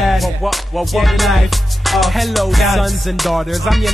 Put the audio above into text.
What life? Hello, sons and daughters. I'm your